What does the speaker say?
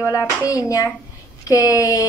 La piña que